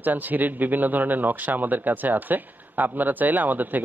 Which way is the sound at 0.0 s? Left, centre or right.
Right.